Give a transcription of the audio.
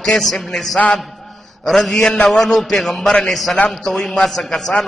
قیس ابن سعد رضی الله عنه پیغمبر علیه السلام ته وایي، ما څه کسان.